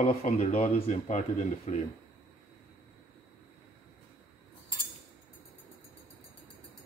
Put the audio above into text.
Color from the rod is imparted in the flame.